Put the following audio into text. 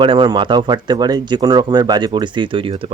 পারে, আমার মাথাও ফাটতে পারে, যে কোনো রকমের বাজে পরিস্থিতি তৈরি হতে পারে।